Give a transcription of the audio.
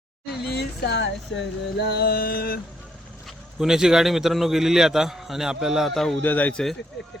सासरला. पुण्याची गाडी मित्रांनो गेलेली आहे आता आणि आपल्याला आता उद्या जायचं आहे.